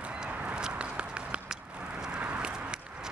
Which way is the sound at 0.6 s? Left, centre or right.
Centre.